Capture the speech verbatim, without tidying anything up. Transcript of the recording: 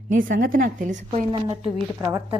నీ సంగతి నాకు తెలిసిపోయిందన్నట్టు వీటి ప్రవర్తన.